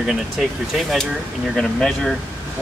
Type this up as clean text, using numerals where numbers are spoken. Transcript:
You're going to take your tape measure and you're going to measure.